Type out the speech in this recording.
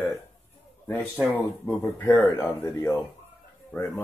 Next time we'll prepare it on video. Right, Mom?